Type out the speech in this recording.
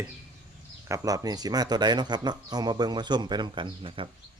ครับรอบนี้สิมาตัวใดเนาะครับเนาะเอามาเบิ่งมาส้มไปนำกันนะครับ